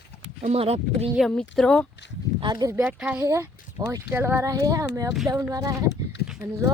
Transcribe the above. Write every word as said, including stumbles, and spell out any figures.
અમારા પ્રિય મિત્રો આગળ બેઠા છે, હોસ્ટેલ વાળા છે, અમે અપડાઉન વાળા છે. અને જો.